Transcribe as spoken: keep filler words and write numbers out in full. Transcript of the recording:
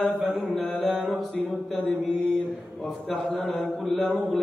فإنا لا نحسن التدبير، وافتح لنا كل مغلق.